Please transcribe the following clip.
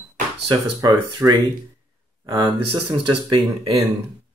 Surface Pro 3. The system's just been in.